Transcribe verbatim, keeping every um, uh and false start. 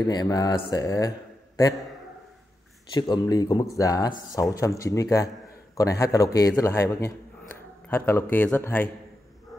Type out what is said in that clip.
Mẹ mà sẽ test chiếc âm ly có mức giá sáu trăm chín mươi k. Con này hát karaoke rất là hay bác nhé. Hát karaoke rất hay.